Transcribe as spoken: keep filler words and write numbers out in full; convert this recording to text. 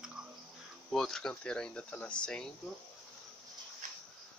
O outro canteiro ainda tá nascendo.